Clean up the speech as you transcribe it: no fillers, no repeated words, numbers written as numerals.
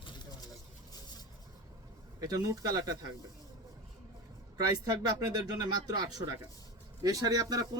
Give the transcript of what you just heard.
এটা নুট কালারটা থাকবে। প্রাইস থাকবে আপনাদের জন্য মাত্র 800 টাকা। এই শাড়ি আপনারা।